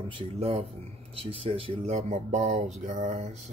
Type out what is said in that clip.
She loved them. She said she loved my balls, guys.